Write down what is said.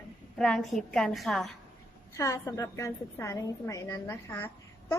ปรางทิพย์กันค่ะ ค่ะสำหรับการศึกษาในสมัยนั้นนะคะ